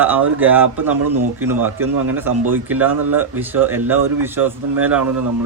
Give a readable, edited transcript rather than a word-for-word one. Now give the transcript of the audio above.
ആ ഒരു ഗ്യാപ്പ് നമ്മൾ നോക്കിയിരുന്നു. ബാക്കിയൊന്നും അങ്ങനെ സംഭവിക്കില്ല എന്നുള്ള എല്ലാ ഒരു വിശ്വാസത്തിന്മേലാണല്ലോ നമ്മൾ.